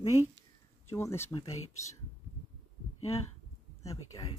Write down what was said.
Me? Do you want this, my babes? Yeah? There we go.